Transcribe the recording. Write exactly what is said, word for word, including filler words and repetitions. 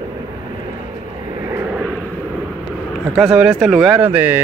Acá sobre este lugar donde